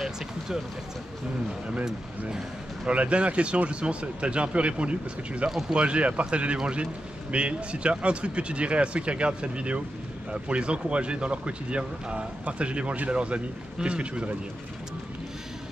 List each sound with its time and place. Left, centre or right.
2.9 s a man's voice: right